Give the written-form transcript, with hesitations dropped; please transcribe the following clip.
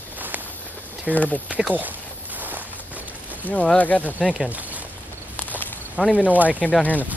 Terrible pickle. You know what I got to thinking? I don't even know why I came down here in the